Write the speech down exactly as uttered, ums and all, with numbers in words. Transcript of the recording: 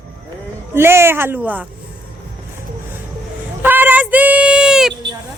লে হালুয়া। রাজদীপ।